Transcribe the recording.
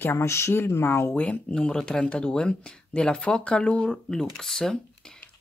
Chiama Shield Maui numero 32 della Focallure Lux.